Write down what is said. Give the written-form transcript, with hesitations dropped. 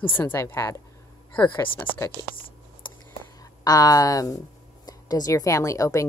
since I've had her Christmas cookies. Does your family open